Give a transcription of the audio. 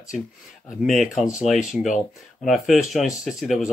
A mere consolation goal. When I first joined City, there was a